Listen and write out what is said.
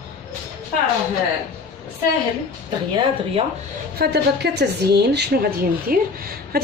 فراه ساهل دغيا دغيا. فدابا كتزيين شنو غادي ندير؟ غادي.